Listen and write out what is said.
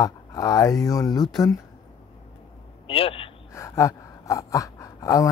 Are you in Luton? Yes.